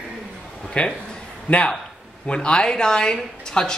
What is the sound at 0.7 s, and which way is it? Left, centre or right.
Speech, left.